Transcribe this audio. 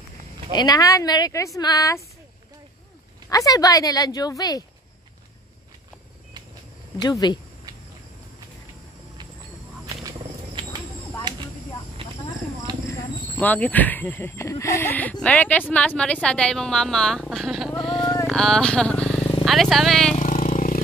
Inahan, Merry Christmas. Asay bahay nila Juve? Juve. Moagi. Merry Christmas, Marisa, dahil mong mama. Aris ame.